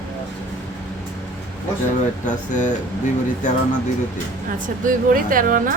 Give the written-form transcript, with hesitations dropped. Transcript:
এটার ওয়েটটা আছে 2 ভরি 13 আনা 2 রতি। আচ্ছা, 2 ভরি 13 আনা।